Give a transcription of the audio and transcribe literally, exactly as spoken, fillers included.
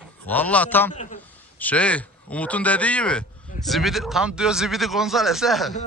Vallahi tam şey Umut'un dediği gibi. Zibidi, tam diyor Zibidi Gonzales he.